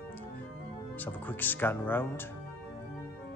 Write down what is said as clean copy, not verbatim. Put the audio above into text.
Let's have a quick scan round.